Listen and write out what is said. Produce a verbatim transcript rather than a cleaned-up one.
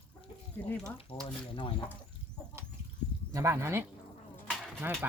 กินนี่บ่ โอ้อันนี้น้อยนะ ในบ้านเฮานี่ น้อยป